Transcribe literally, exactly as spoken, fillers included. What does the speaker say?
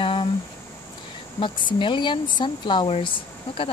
Um, Maximilian sunflowers. Look at that.